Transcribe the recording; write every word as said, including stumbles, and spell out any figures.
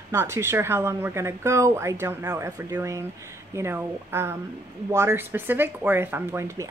Not too sure how long we're gonna go. I don't know if we're doing, you know, um, water specific or if I'm going to be